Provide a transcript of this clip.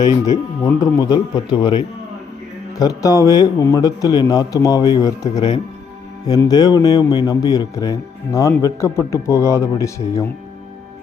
5, 1 முதல் 10 வரை. கர்த்தாவே, உம்மிடத்தில் என் ஆத்துமாவை உயர்த்துகிறேன். என் தேவனே, உம்மை நம்பியிருக்கிறேன். நான் வெட்கப்பட்டு போகாதபடி செய்யும்.